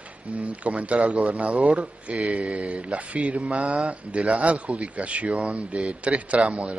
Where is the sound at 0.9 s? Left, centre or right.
Centre.